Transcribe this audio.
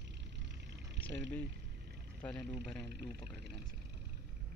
سعید بھائی، پہلے ݙو بھرے، ݙو پکڑ کے ݙین سے۔